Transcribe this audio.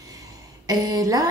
Et là,